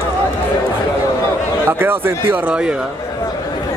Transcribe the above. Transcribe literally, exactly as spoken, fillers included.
Ha quedado sentido a Rodallega.